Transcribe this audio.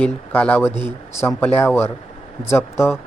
कालावधी संपल्यावर जप्त.